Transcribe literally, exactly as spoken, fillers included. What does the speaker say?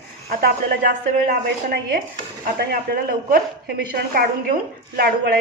आता आपल्याला जास्त वेळ लावायचा नाहीये. आता हे आपल्याला लवकर हे मिश्रण काढून घेऊन लाडू वळायचे.